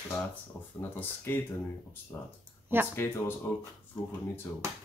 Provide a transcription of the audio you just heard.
Straat, of net als skaten nu op straat. Want skaten was ook vroeger niet zo.